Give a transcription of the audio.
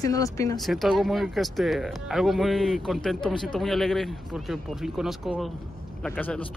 Los Pinos. Siento algo muy contento, me siento muy alegre porque por fin conozco la casa de los